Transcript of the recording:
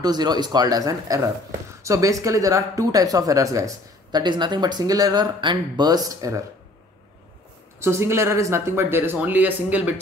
To 0 is called as an error. So basically there are two types of errors, guys. That is nothing but single error and burst error. So single error is nothing but there is only a single bit.